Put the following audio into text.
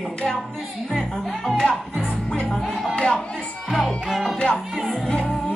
About this length, about this width, about this flow, about this gift.